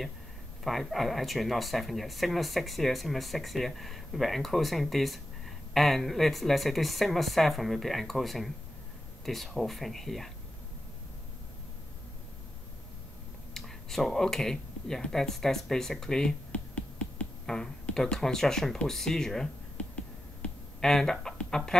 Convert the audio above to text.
5, actually not 7 yet, sigma 6 here, sigma 6 here, will be enclosing this, and let's say this sigma 7 will be enclosing this whole thing here. So okay, yeah, that's basically the construction procedure. And